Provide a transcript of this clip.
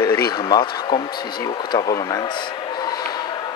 Regelmatig komt. Je ziet ook het abonnement.